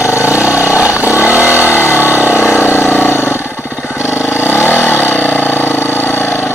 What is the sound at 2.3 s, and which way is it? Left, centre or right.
Vehicle, left.